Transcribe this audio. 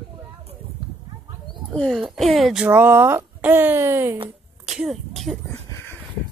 Yeah, drop. Hey, kill it, kill it.